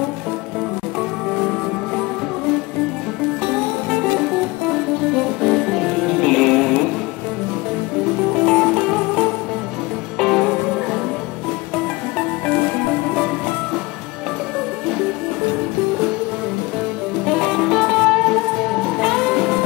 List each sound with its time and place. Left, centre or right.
1.3 s music: centre
3.5 s music: centre
8.2 s music: centre
17.3 s music: centre